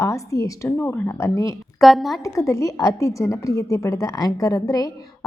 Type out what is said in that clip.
ಆಸ್ತಿ ಎಷ್ಟು ನೋಡೋಣ ಬನ್ನಿ. ಕರ್ನಾಟಕದಲ್ಲಿ ಅತಿ ಜನಪ್ರಿಯತೆ ಪಡೆದ ಆಂಕರ್ ಅಂದರೆ.